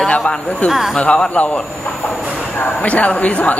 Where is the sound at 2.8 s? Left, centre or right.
Left.